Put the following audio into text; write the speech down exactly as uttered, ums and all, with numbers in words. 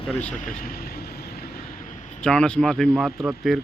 કરી શકે છે. ચાણસ્માથી માત્ર તેર.